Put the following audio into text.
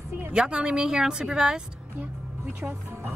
You all going to leave me here unsupervised? Yeah, we trust.